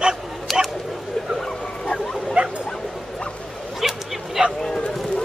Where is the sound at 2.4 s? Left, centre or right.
Right.